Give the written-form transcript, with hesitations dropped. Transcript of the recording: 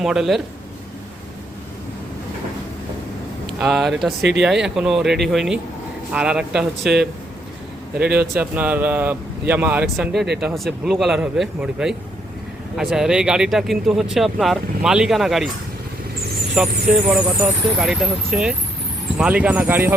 মডেলের। আর এটা সিডিআই এখনও রেডি হয়নি। আর আরেকটা হচ্ছে রেডি হচ্ছে আপনার ইয়ামা RX 100, এটা হচ্ছে ব্লু কালার হবে মডিফাই। আচ্ছা, আর এই গাড়িটা কিন্তু হচ্ছে আপনার মালিকানা গাড়ি। সবচেয়ে বড় কথা হচ্ছে গাড়িটা হচ্ছে মালিকানা গাড়ি হবে।